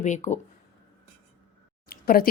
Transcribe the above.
ಬೇಕು. ಪ್ರತಿ.